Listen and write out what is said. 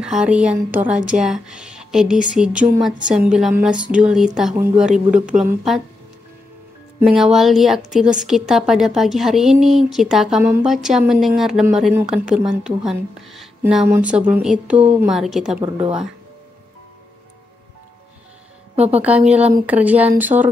Harian Toraja edisi Jumat 19 Juli tahun 2024. Mengawali aktivitas kita pada pagi hari ini, kita akan membaca, mendengar, dan merenungkan firman Tuhan. Namun sebelum itu, mari kita berdoa. Bapa kami dalam kerajaan sorga,